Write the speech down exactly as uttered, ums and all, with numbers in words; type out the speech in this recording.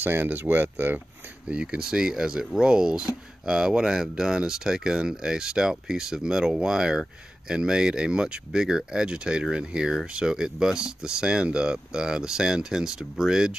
Sand is wet though. You can see as it rolls, uh, what I have done is taken a stout piece of metal wire and made a much bigger agitator in here so it busts the sand up. Uh, the sand tends to bridge.